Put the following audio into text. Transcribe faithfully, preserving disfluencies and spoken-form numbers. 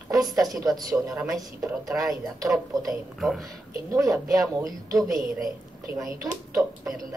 Questa situazione oramai si protrae da troppo tempo e noi abbiamo il dovere, prima di tutto per